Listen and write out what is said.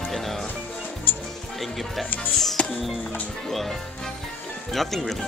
And get back to nothing really.